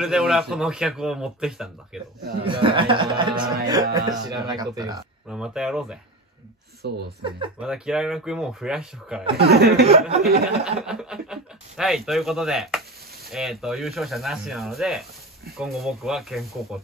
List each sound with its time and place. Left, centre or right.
0.0 s speech: centre
2.4 s speech: centre
6.8 s speech: right
7.2 s speech: centre
7.5 s speech: centre
9.5 s speech: right
10.6 s speech: centre